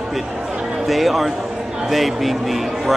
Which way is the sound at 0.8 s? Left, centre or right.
Centre.